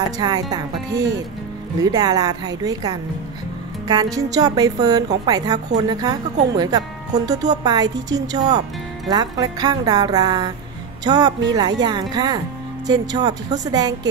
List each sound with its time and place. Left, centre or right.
0.2 s a woman's voice: centre